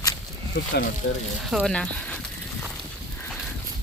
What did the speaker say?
खूप छान वाटतं रे. हो ना.